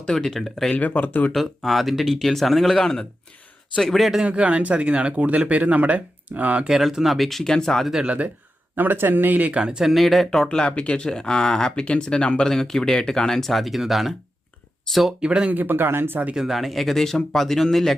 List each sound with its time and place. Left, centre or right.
0.0 s speech: centre
0.7 s speech: left
1.3 s speech: centre
3.9 s speech: centre
4.2 s speech: right
6.7 s speech: centre
8.0 s speech: right
8.7 s speech: right
9.6 s speech: centre
9.8 s speech: centre
10.6 s speech: left; by 15.1 s centre
15.2 s speech: centre
15.5 s speech: right
16.3 s speech: centre